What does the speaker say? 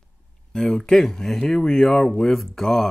Okay, and here we are with God.